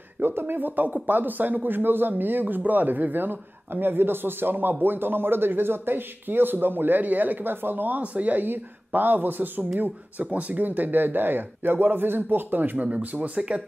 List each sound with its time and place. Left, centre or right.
0.2 s speech: right
12.8 s speech: right